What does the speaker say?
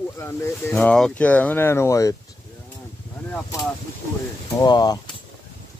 Okay, I don't know it. Yeah, man. I pass the show. Wow.